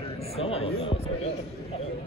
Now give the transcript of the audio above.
Some of them, though.